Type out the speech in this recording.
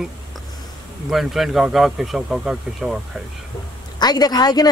बनि तनि कऽ कऽ किछो कऽ कऽ किछो खाइ छै। आँखि देखाय कि?